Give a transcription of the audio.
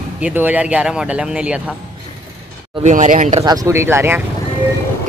ये 2011 मॉडल है, हमने लिया था। तो अभी हमारे हंटर साहब स्कूटी चला रहे हैं।